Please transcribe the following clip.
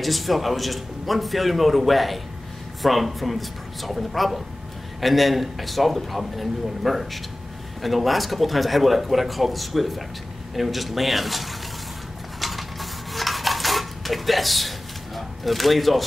Just felt I was just one failure mode away from solving the problem. And then I solved the problem and a new one emerged. And the last couple of times I had what I call the squid effect. And it would just land like this. And the blades all